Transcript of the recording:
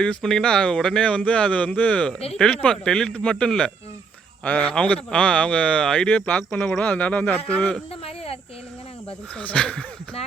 Use பண்ணீங்கன்னா உடனே வந்து அது வந்து டெலிட் மட்டும் இல்லை, அவங்க ஐடியா பிளாக் பண்ணப்படும். அதனால வந்து அடுத்தது இந்த மாதிரி ஏதாவது கேளுங்க, நாங்கள் பதில் சொல்கிறோம்.